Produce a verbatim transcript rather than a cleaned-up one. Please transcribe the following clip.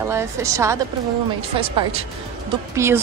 Ela é fechada, provavelmente faz parte do piso.